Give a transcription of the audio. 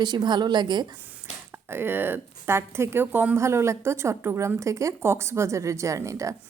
বেশি ভালো লাগে, তার থেকেও কম ভালো লাগতো চট্টগ্রাম থেকে কক্সবাজারের জার্নিটা।